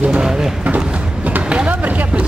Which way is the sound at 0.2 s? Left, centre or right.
Centre.